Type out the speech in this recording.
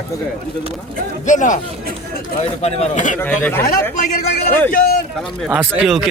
আজকেও।